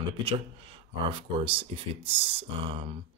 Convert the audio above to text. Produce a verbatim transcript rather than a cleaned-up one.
The picture, or of course if it's um,